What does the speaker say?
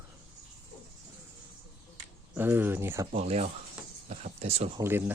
เออ นี่ครับออกแล้ว นะครับในส่วนของเลนส์นะ